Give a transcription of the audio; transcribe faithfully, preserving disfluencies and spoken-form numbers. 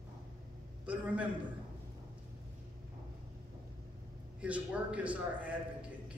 But remember, his work as our advocate.